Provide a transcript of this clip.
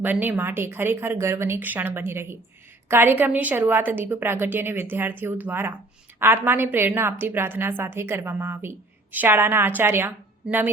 બંને માટે ખરેખર ગર્વની ક્ષણ બની રહી. કાર્યક્રમની શરૂઆત દીપ પ્રાગટ્ય અને વિદ્યાર્થીઓ દ્વારા આત્માને પ્રેરણા આપતી પ્રાર્થના સાથે કરવામાં આવી. શાળાના આચાર્ય નમિ.